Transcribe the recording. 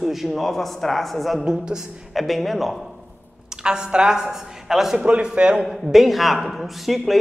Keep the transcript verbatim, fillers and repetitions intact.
Surgir novas traças adultas é bem menor. As traças, elas se proliferam bem rápido, um ciclo aí.